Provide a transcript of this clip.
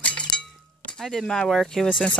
I did my work. It was inside.